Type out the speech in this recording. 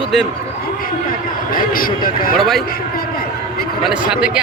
দেন। 100 টাকা। বড় ভাই, মানে সাথে কি?